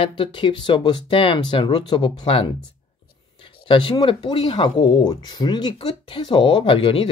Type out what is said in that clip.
At the tips of stems and roots of plants. 자, 식물의 뿌리하고 줄기 끝에서 발견이.